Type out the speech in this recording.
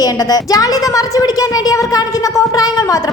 ചെയ്യേണ്ടത്. ജാള്യത മറച്ചു പിടിക്കാൻ വേണ്ടി അവർ കാണിക്കുന്ന കോപ്രായങ്ങൾ മാത്രം.